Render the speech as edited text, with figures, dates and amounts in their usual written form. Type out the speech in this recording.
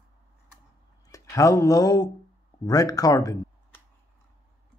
Hello, red carbon.